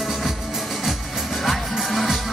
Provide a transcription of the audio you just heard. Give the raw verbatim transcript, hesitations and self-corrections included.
Life is much.